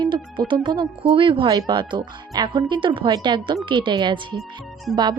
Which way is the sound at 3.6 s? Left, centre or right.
Right.